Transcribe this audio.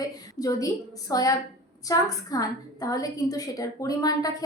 যদি সয়া চাঙ্কস খান তাহলে কিন্তু সেটার পরিমাণটা।